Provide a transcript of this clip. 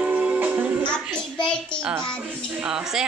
Happy birthday, Daddy. Oh, say.